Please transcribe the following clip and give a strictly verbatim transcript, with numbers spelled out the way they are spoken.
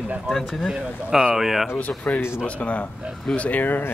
Dent in it. Oh yeah. I was afraid it was gonna lose air.